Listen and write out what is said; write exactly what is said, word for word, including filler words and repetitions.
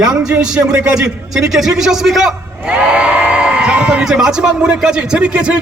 양지은 씨의 무대까지 재밌게 즐기셨습니까? 네! 자, 그렇다면 이제 마지막 무대까지 재밌게 즐.